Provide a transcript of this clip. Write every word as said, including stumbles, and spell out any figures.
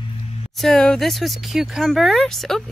So this was cucumbers. Oh,